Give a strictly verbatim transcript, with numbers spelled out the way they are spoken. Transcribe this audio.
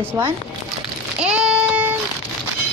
This one. And